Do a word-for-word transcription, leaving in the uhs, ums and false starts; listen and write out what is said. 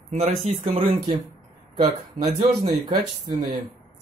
на российском рынке как надежные и качественные.